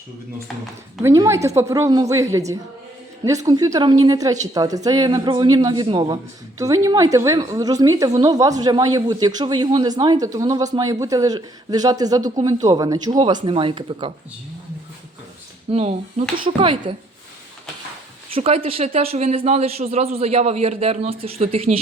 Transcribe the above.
Що відносно Винімайте в паперовому вигляді. Не з комп'ютера мені не треба читати, це є неправомірна відмова. То винімайте, ви розумієте, воно у вас вже має бути. Якщо ви його не знаєте, то воно у вас має бути лежати задокументоване. Чого у вас немає КПК? Є в мене КПК. Ну то шукайте. Шукайте ще те, що ви не знали, що зразу заява в ЄРДР вноситься, що технічно.